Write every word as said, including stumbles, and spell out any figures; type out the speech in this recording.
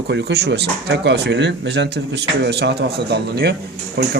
Colica şurası. Tekrar söyleyelim. Mesenterica superior sağ tarafta dallanıyor. Colica.